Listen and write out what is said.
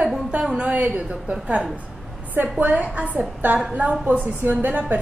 Pregunta de uno de ellos, doctor Carlos. ¿Se puede aceptar la oposición de la